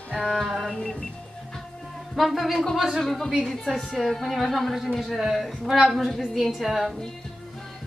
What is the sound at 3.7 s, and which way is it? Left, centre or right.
Speech, centre.